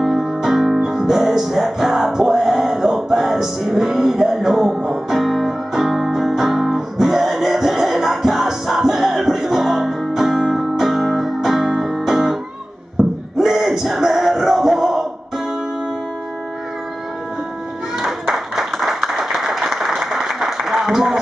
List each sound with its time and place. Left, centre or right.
0.0 s music: centre
13.4 s a sound: centre
17.9 s clapping: centre